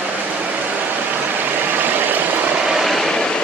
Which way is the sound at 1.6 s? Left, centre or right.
Right.